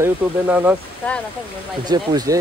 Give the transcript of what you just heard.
Na YouTubie na nas. Tak, na pewno znajdę. Gdzie później?